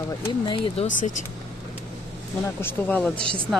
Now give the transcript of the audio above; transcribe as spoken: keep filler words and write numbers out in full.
І в неї досить, вона коштувала шістнадцять.